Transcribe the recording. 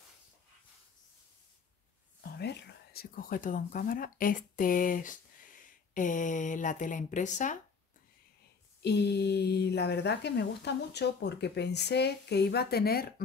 A ver si coge todo en cámara. Este es la tela impresa. Y la verdad que me gusta mucho porque pensé que iba a tener